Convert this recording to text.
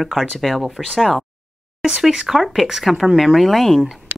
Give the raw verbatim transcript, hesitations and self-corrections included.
Cards available for sale. This week's card picks come from Memory Lane.